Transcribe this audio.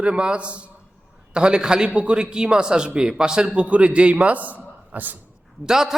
মাছ, তাহলে খালি পুকুরে কি মাছ আসবে? পাশের পুকুরে যেই মাছ আছে যা।